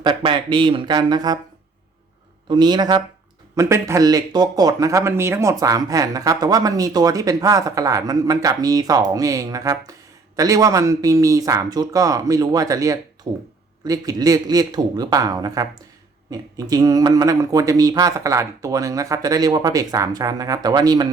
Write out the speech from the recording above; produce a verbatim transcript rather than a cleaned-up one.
แปลกๆดีเหมือนกันนะครับ ตรงนี้นะครับ มันเป็นแผ่นเหล็กตัวกดนะครับ มันมีทั้งหมด สาม แผ่นนะครับ แต่ว่ามันมีตัวที่เป็นผ้าสักหลาดมันมันกลับมี สอง เองนะครับ จะเรียกว่ามันมีมี สาม ชุดก็ไม่รู้ว่าจะเรียกถูกเรียกผิดเรียกเรียกถูกหรือเปล่านะครับ เนี่ยจริงๆมันมันมันควรจะมีผ้าสักหลาดอีกตัวหนึ่งนะครับ จะได้เรียกว่าผ้าเบรกสามชั้นนะครับ แต่ว่านี่มัน